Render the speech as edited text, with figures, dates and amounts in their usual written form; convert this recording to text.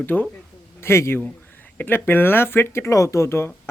થઈ ગયું. એટલે પહેલાં ફેટ કેટલો આવતો હતો?